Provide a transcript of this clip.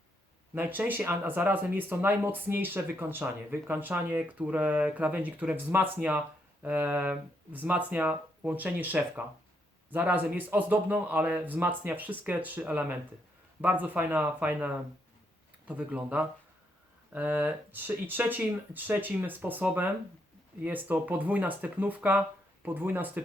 Najczęściej, a zarazem jest to najmocniejsze wykańczanie. Wykańczanie krawędzi, które wzmacnia łączenie szewka. Zarazem jest ozdobną, ale wzmacnia wszystkie trzy elementy. Bardzo fajne to wygląda. I trzecim sposobem jest to podwójna stepnówka. Podwójna